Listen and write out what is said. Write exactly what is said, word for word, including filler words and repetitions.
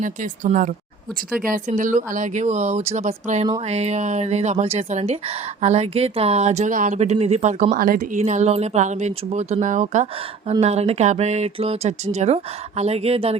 ఇస్తున్నారు. ఉచిత గ్యాస్ సిలిండర్లు, అలాగే ఉచిత బస్ ప్రయాణం అనేది అమలు చేశారండి. అలాగే తాజాగా ఆడబిడ్డ నిధి పథకం అనేది ఈ నెలలోనే ప్రారంభించబోతున్న ఒక ఉన్నారని క్యాబినెట్లో చర్చించారు. అలాగే దానికి.